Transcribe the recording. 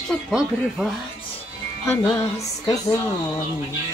Подрывать, она сказала мне.